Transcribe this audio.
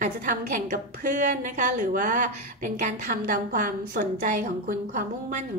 อาจจะทำแข่งกับเพื่อนนะคะ หรือว่าเป็นการทำตามความสนใจของคุณความมุ่งมั่นของ